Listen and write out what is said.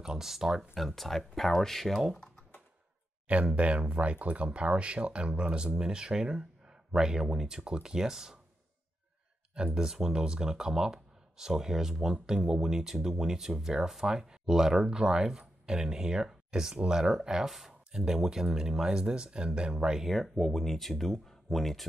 On Start and type PowerShell, and then right click on PowerShell and run as administrator. Right here we need to click yes, and this window is going to come up. So here's one thing what we need to do. We need to verify letter drive, and in here is letter F, and then we can minimize this. And then right here, what we need to do, we need to